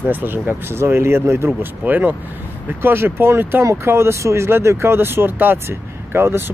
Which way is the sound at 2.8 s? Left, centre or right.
Right.